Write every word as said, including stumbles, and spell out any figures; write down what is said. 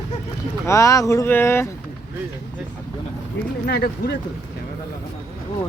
হ্যাঁ, ঘুরবে। না, এটা ঘুরে তো। ও।